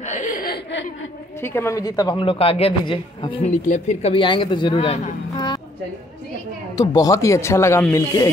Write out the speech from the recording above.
ठीक है मम्मी जी, तब हम लोग का आज्ञा दीजिए, हम निकले, फिर कभी आएंगे तो जरूर आएंगे। तो बहुत ही अच्छा लगा मिलके।